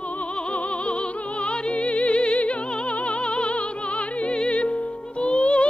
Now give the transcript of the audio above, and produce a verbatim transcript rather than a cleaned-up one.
아라리 아라리.